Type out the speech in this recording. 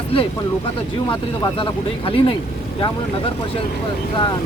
असले पण लोकांचा जीव मात्र इथं वाचायला कुठेही खाली नाही. त्यामुळे नगर परिषदचा.